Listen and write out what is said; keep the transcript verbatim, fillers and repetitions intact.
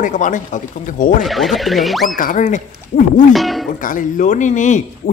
Này các bạn ơi, ở cái trong cái hố này có rất nhiều những con cá đây này. Ui ui, con cá này lớn này nè. Ui.